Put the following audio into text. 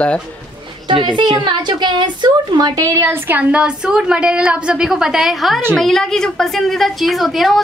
है। तो ऐसे ही हम आ चुके हैं सूट मटेरियल्स के अंदर। सूट मटेरियल आप सभी को पता है हर महिला की जो पसंदीदा चीज होती है ना वो।